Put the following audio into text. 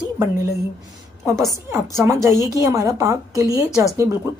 बनने लगी। और बस आप समझ जाइए कि हमारा पाक के लिए चाशनी बिल्कुल।